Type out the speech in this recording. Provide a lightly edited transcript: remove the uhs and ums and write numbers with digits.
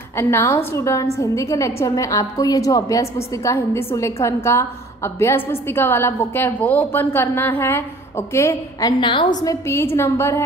And now students, Hindi के lecture में आपको ये जो अभ्यास पुस्तिका, हिंदी सुलेखन का अभ्यास पुस्तिका वाला बुक है वो ओपन करना है। Okay, and now उसमें पेज नंबर है।